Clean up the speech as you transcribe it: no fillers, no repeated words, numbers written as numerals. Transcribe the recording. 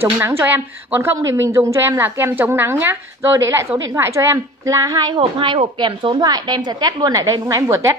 Chống nắng cho em. Còn không thì mình dùng cho em là kem chống nắng nhá. Rồi để lại số điện thoại cho em là hai hộp kèm số điện thoại. Đây em sẽ test luôn này, đây lúc nãy em vừa test.